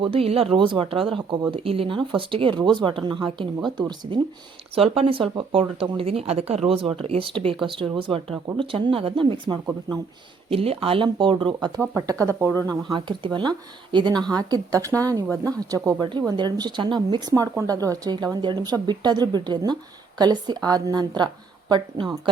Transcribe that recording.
ಇಲ್ಲ rose water ಆದರೂ ಹಾಕ್ಕೋಬೋದು. ಇಲ್ಲಿ ನಾನು ಫಸ್ಟಿಗೆ ರೋಸ್ ವಾಟರ್ನ ಹಾಕಿ ನಿಮಗೆ ತೋರಿಸಿದ್ದೀನಿ. ಸ್ವಲ್ಪನೇ ಸ್ವಲ್ಪ ಪೌಡ್ರ್ ತೊಗೊಂಡಿದ್ದೀನಿ. ಅದಕ್ಕೆ ರೋಸ್ ವಾಟರ್ ಎಷ್ಟು ಬೇಕೋ ಅಷ್ಟು ರೋಸ್ ವಾಟರ್ ಹಾಕ್ಕೊಂಡು ಚೆನ್ನಾಗಿ ಅದನ್ನ ಮಿಕ್ಸ್ ಮಾಡ್ಕೋಬೇಕು ನಾವು. ಇಲ್ಲಿ ಆಲಮ್ ಪೌಡ್ರು ಅಥವಾ ಪಟಕದ ಪೌಡ್ರು ನಾವು ಹಾಕಿರ್ತೀವಲ್ಲ, ಇದನ್ನು ಹಾಕಿದ ತಕ್ಷಣ ನೀವು ಅದನ್ನ ಹಚ್ಚಕ್ಕೆ ಹೋಗ್ಬೇಡ್ರಿ. ಒಂದೆರಡು ನಿಮಿಷ ಚೆನ್ನಾಗಿ ಮಿಕ್ಸ್ ಮಾಡ್ಕೊಂಡಾದರೂ ಹಚ್ಚಿ, ಇಲ್ಲ ಒಂದೆರಡು ನಿಮಿಷ ಬಿಟ್ಟಾದರೂ ಬಿಡ್ರಿ. ಅದನ್ನ ಕಲಸಿ ಆದ ನಂತರ.